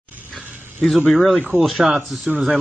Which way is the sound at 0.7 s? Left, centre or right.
Centre.